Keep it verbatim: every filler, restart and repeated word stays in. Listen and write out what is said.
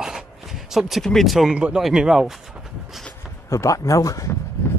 It's on the tip of my tongue, but not in my mouth. We're back now.